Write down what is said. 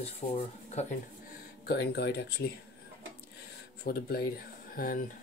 Is for cutting guide actually for the blade, and